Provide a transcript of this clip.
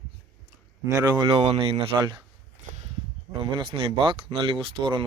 Нерегульований, на жаль, виносний бак на ліву сторону.